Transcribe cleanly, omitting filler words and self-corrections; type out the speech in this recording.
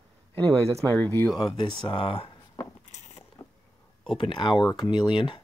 Anyways, that's my review of this OpenAur Chameleon.